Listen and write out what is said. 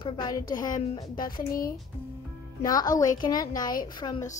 Provided to him Bethany not awaken at night from a